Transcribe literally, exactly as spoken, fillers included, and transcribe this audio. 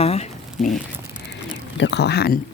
นี่ เดี๋ยวขอหัน